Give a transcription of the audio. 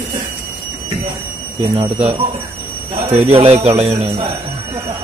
പിന്നെ അടുത്ത തൊലി ഇളകി കളയണേന്ന്.